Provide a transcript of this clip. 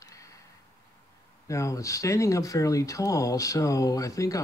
Now it's standing up fairly tall, so I think